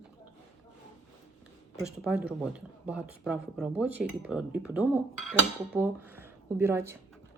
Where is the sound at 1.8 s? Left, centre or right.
Centre.